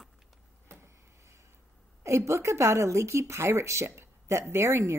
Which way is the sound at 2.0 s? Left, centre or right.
Right.